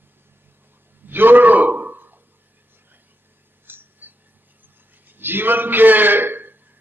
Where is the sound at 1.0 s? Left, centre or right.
Right.